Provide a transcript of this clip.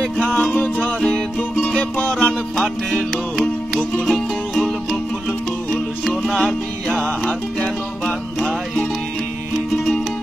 ঘাম ঝরে দুঃখে পরাণ ফাটেলো। বকুল ফুল বকুল ফুল সোনা দিয়া হাত কেন বান্ধাইলি।